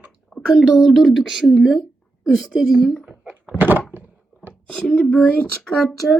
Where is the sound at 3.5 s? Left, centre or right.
Right.